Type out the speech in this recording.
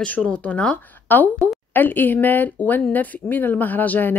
شروطنا أو الإهمال والنفي من المهرجانات.